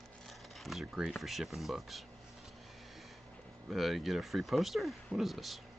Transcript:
These are great for shipping books. You get a free poster? What is this?